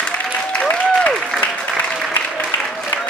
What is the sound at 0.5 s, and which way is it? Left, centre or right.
Applause, left.